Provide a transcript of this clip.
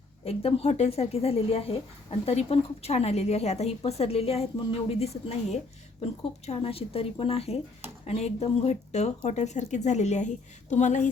एकदम हॉटेलसारखी झालेली आहे आणि तरी पण खूप छान आलेली आहे. आता ही पसरलेली आहेत म्हणून एवढी दिसत नाही आहे, पण खूप छान अशी तरी पण आहे आणि एकदम घट्ट हॉटेलसारखीच झालेली आहे. तुम्हाला ही.